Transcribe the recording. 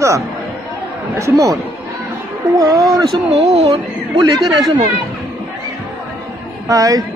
Naik semut. Wah, naik semut. Boleh ke naik semut? Hai.